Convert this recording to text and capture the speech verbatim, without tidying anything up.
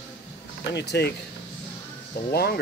Then you take the longer